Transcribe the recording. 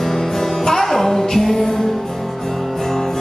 I don't care.